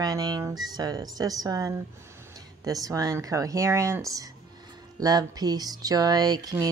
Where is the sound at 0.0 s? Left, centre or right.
Centre.